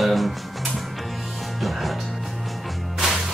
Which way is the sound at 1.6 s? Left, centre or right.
Centre.